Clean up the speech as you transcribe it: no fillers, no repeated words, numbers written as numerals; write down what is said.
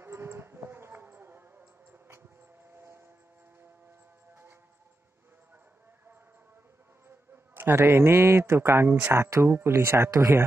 Hari ini tukang satu, kuli satu ya.